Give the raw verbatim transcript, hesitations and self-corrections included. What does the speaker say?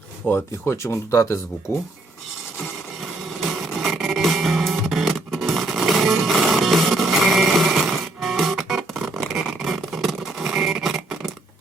От, і хочемо додати звуку.